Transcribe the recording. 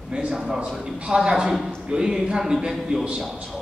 没想到是一趴下去，有一看里面有小虫。